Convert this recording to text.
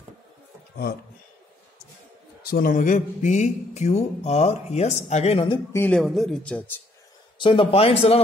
R. So நமக்கு PQRS again வந்து play வந்து ரீச் ஆச்சு. ஸோ இந்த பாயிண்ட்ஸ் எல்லாம்.